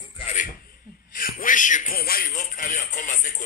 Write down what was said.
Carry. When she born, why you not carry am come and say?